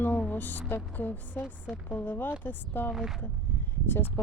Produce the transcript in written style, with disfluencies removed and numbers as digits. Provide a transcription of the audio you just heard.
Знову ж таки, все поливати, ставити. Зараз.